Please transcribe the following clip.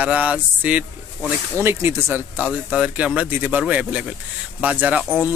যারা সেট অনেক অনেক নিতে চান তাদেরকে আমরা দিতে পারবো অ্যাভেলেবেল। বা যারা।